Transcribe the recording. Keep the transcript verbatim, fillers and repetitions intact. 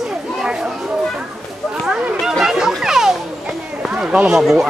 Allemaal wol.